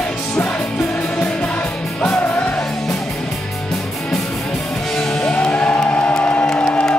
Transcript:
Right through the night. All right.